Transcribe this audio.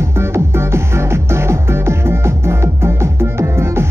(no speech)